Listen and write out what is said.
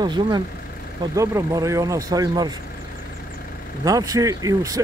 Razumem, pa dobro, mora i ona stavi maržu. Znači, i u